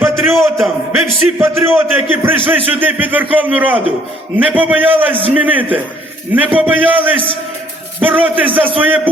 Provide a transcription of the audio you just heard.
Патріотам, ви всі патріоти, які прийшли сюди під Верховну Раду, не побоялись змінити, не побоялись боротись за своє.